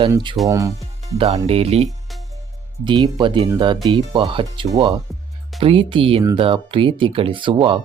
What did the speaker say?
Lunch home, Dandeli. ದೀಪದಿಂದ ದೀಪ ಹಚ್ಚುವ, ಪ್ರೀತಿಯಿಂದ ಪ್ರೀತಿ ಗಳಿಸುವ.